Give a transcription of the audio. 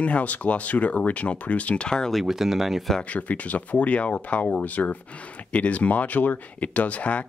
In-house Glashütte Original, produced entirely within the manufacturer, features a 40-hour power reserve. It is modular, it does hack.